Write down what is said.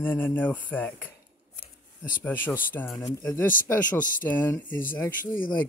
And then a Nophek, a special stone. And this special stone is actually like